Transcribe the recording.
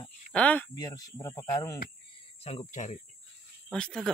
Hah? Biar berapa karung sanggup cari. Astaga.